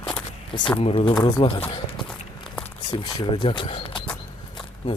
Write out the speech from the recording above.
Усім миру, добра, злагоди. Всім щиро дякую.